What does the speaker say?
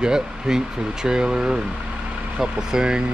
Get paint for the trailer and a couple things.